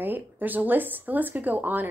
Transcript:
Right? There's a list, the list could go on.